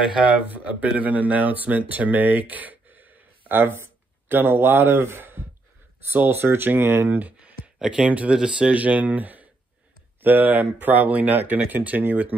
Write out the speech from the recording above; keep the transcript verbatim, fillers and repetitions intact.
I have a bit of an announcement to make. I've done a lot of soul searching and I came to the decision that I'm probably not gonna continue with